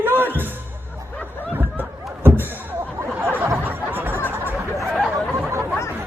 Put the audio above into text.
นู่น